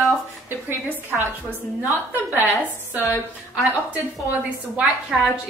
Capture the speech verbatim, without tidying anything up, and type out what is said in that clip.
The previous couch was not the best, so I opted for this white couch.